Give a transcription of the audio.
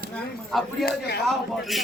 அப்படியாவது பாவம் போட்டு.